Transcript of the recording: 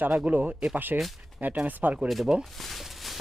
চারাগুলো এ পাশে ট্রান্সফার করে দেব।